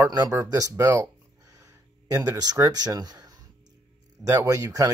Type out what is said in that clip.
Part number of this belt in the description. That way you've kind of